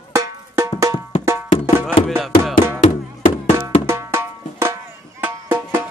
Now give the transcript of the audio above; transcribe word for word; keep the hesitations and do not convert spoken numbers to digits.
Ouais, mais l'affaire, hein.